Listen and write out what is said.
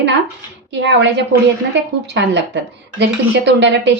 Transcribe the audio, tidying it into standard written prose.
ना की ह्या आवळ्याच्या फोडी आहेत ना, त्या खूप छान लागतात. जरी तुमच्या तोंडाला टेस्ट.